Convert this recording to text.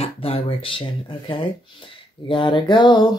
Direction, okay? You gotta go.